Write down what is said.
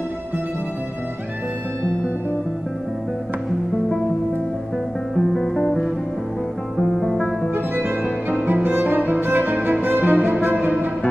(no speech)